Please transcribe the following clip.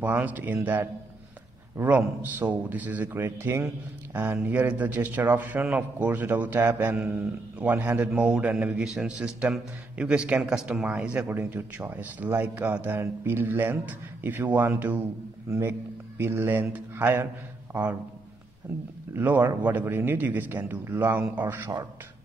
Advanced in that ROM. So this is a great thing. And here is the gesture option, of course, double tap and one-handed mode and navigation system. You guys can customize according to your choice, like the peel length, if you want to make peel length higher or lower, whatever you need, you guys can do long or short.